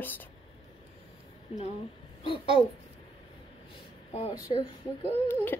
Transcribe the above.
No. Oh. Sure. We go.